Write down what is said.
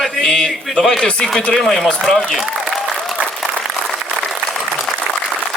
І давайте всіх підтримаємо, справді.